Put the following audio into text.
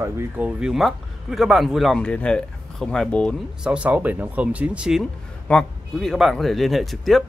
Wiko ViewMax, quý vị các bạn vui lòng liên hệ 024 66 750 99 hoặc quý vị các bạn có thể liên hệ trực tiếp.